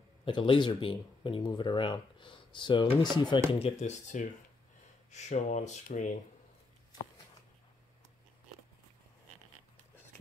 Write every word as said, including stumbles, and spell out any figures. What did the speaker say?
like a laser beam when you move it around. So let me see if I can get this to show on screen.